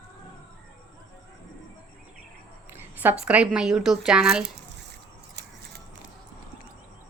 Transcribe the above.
Subscribe my YouTube channel.